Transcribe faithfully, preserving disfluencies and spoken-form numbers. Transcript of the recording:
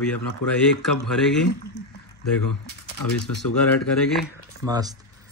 अभी अपना पूरा एक कप भरेगी, देखो अभी इसमें शुगर ऐड करेगी, मस्त।